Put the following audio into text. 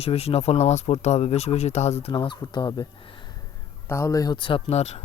বেশি বেশি নফল নামাজ পড়তে হবে, বেশি বেশি তাহাজ্জুদ নামাজ পড়তে হবে, তাহলেই হচ্ছে আপনার।